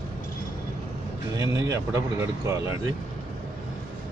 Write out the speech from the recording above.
నేను అప్పుడప్పుడు కడుక్కోవాలి అది.